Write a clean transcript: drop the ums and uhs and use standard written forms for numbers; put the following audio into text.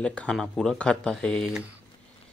खाना पूरा खाता है।